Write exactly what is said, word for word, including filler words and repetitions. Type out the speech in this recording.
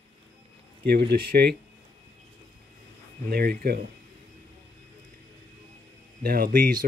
Give it a shake, and there you go. Now these